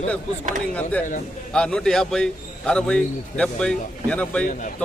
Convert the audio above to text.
చూసుకోండి ఇంకంతే. 150, 60, 70, 80.